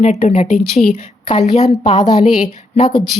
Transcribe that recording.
నటించి కళ్యాణ్ పాదాలే నాకు.